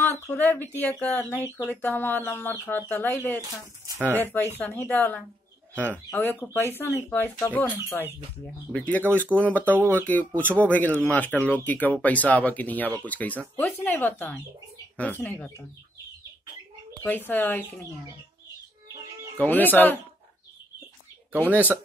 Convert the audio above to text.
खुले बिटिया का नहीं खुली तो हमारा नंबर खाता ले लेते। हाँ। फिर पैसा नहीं डाला। हाँ। और एक पैसा नहीं पाइस, कबो नहीं पाइस बिटिया। बिटिया कबो स्कूल में बताओ कि पूछबो भाई मास्टर लोग कि कबो पैसा आवा कि नहीं आवा, कुछ कैसा? कुछ नहीं बताएं। हाँ। कुछ नहीं बताएं, पैसा आए कि नहीं आए। कौने साल, कौने?